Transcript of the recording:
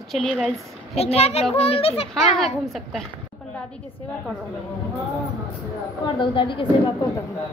चलिए गाइस, फिर नए ब्लॉग में मिलते हैं। हाँ, घूम सकता है। अपन दादी के सेवा कर रहा हूँ, कर दो दादी के सेवा कर दो।